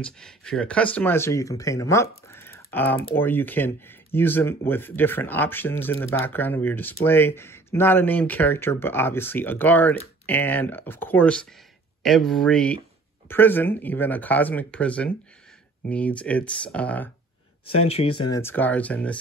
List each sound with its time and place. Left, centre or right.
0.0 s speech: centre
17.8 s speech: left
18.3 s speech: centre